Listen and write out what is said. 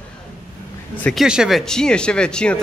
Isso aqui é chevetinho? Chevetinho.